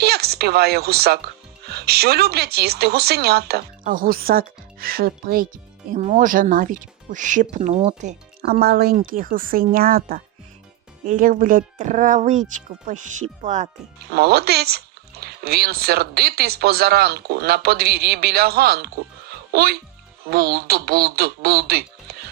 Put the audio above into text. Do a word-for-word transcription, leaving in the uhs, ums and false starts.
Як співає гусак? Що люблять їсти гусенята? А гусак шипить і може навіть ущипнути. А маленькі гусенята люблять травичку пощипати. Молодець. Він сердитий з позаранку на подвір'ї біля ганку. Ой, булд, булд, булди.